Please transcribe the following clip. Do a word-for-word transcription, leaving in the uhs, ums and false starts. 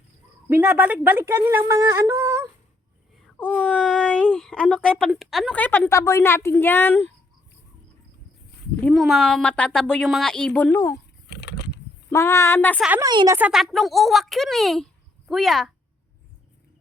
Binabalik-balikan nilang mga ano. Uy, ano kay pan, ano kay pantaboy natin yan? Hindi mo ma- matataboy yung mga ibon, no? Mga nasa ano eh, nasa tatlong uwak yun eh. Kuya.